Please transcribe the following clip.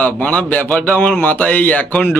বানা ব্যাপারটা আমার মাথায় এই এখন।